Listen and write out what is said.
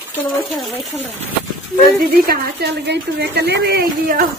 चलो बैठल बैठल रहो। दीदी कहाँ चल गई, तुम अकेले रह गई।